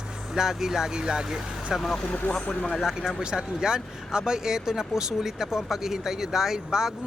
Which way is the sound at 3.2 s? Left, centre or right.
Centre.